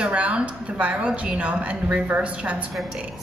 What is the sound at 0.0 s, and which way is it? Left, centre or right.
A woman's voice, right.